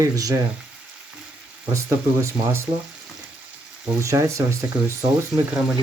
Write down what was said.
Вже розтопилось масло. Получається ось такий ось соус. Ми.